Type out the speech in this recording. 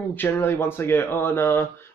Generally, once they go, oh no,